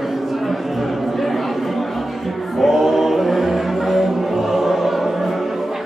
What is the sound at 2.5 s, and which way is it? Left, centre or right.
Music, centre.